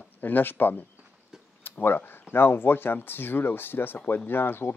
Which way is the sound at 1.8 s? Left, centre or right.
Left.